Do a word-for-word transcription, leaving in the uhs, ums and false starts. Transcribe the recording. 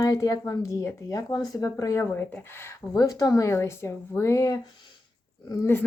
Знаєте, як вам діяти, як вам себе проявити. Ви втомилися, ви не